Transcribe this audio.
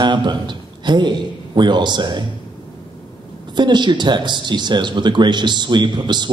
Happened. Hey, we all say. Finish your text, he says with a gracious sweep of a.